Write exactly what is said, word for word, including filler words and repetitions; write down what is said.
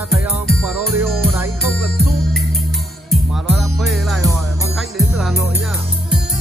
Thấy không? Prodio đánh không cần súp mà nó đã phê này rồi. Bằng khách đến từ Hà Nội nhá.